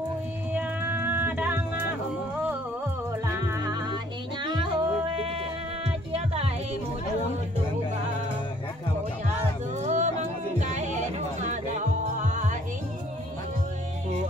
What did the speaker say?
Đang ở lại nhà hơi chia tay một.